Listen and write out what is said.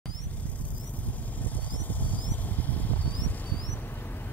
(no speech)